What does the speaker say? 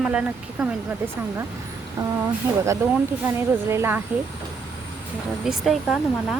मला नक्की कमेंटमध्ये सांगा. हे बघा, दोन ठिकाणी रुजलेला आहे. तर दिसतंय का तुम्हाला?